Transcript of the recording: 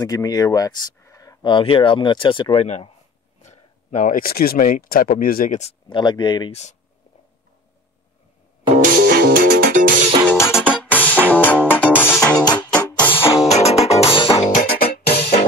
Give me earwax. Here, I'm going to test it right now. Now, excuse my type of music. I like the 80s.